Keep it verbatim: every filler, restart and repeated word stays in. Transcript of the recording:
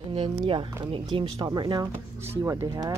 And then yeah, I'm at GameStop right now. See what they have.